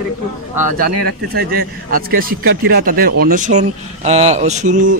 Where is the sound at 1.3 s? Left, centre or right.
Right.